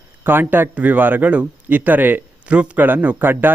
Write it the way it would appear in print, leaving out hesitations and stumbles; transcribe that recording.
Contact ವಿವರಗಳು, ಇತರೆ ಪ್ರೂಫ್ಗಳನ್ನು ಕಡ್ಡಾಯ.